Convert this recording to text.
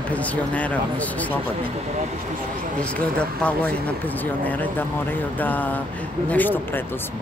Penzionere, oni su slobodni. Izgleda palo je na penzionere da moraju da nešto preduzmu.